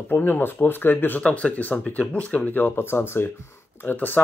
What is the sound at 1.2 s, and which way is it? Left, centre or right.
Speech, left.